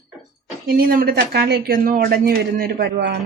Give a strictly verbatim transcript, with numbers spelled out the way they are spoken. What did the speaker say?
ഇനി നമ്മുടെ തക്കാളിയൊക്കെ ഒന്ന് ഉടഞ്ഞു വരുന്നൊരു പരുവാണ്.